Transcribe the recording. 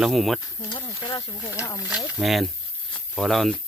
เราหูหมด หูหมดของแต่เราสิบ่ฮู้ว่าเอามันได้ แมน พอเรา